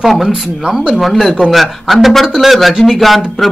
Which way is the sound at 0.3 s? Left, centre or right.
Centre.